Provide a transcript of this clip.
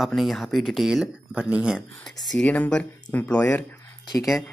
आपने यहाँ पे डिटेल भरनी है। Serial number, employer, ठीक है।